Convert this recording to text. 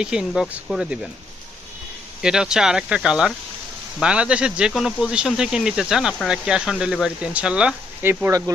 লিখে ইনবক্স করে দিবেন। এটা হচ্ছে আর একটা কালার। বাংলাদেশের যে কোনো পজিশন থেকে নিতে চান আপনারা ক্যাশ অন ডেলিভারিতে ইনশাল্লাহ এই প্রোডাক্টগুলো।